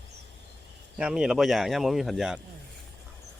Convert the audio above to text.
ยามมีแล้วบ่อยาก ยามบ่มีผัดอยาก